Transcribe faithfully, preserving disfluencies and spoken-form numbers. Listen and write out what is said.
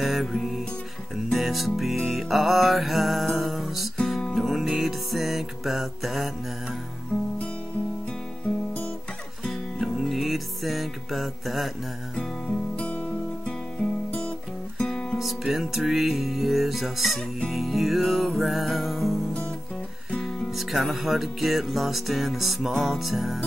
Married, and this will be our house. No need to think about that now. No need to think about that now. It's been three years, I'll see you around. It's kinda hard to get lost in a small town.